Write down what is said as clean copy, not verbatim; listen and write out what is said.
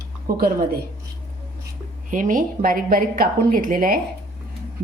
कुकरमध्ये. हे मी बारीक बारीक कापून घेतलेलं आहे.